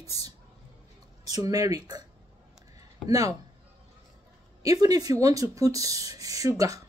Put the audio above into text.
Turmeric. Now, even if you want to put sugar.